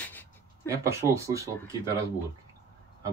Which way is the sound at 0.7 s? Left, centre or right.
Centre.